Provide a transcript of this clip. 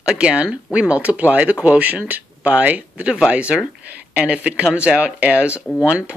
Again, we multiply the quotient by the divisor, and if it comes out as 1.